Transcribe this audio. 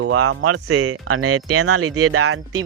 જોવા મળશે અને તેના લીધે દાંતી.